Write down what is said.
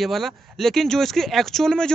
ये वाला। लेकिन जो इसकी एक्चुअल में जो